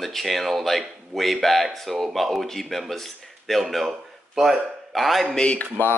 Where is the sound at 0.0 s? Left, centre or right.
Centre.